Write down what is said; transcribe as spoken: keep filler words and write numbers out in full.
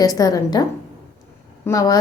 చేస్తారంట. మా వారు.